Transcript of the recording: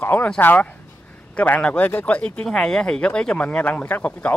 Cổ nó sao á. Các bạn nào có ý kiến hay á thì góp ý cho mình nha, đặng mình khắc phục cái cổ.